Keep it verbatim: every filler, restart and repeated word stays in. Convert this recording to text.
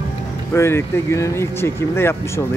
Böylelikle günün ilk çekimini de yapmış olduk.